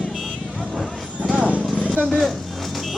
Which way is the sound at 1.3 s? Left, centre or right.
Right.